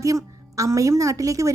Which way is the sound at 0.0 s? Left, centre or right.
Right.